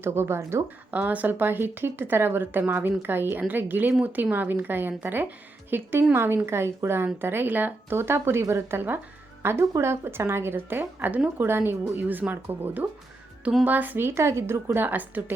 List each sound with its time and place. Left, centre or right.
0.0 s a woman's voice: right
0.9 s a woman's voice: centre